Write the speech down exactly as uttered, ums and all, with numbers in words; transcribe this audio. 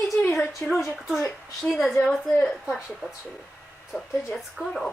Nie dziwi, że ci ludzie, którzy szli na działce, tak się patrzyli. Co to dziecko robi?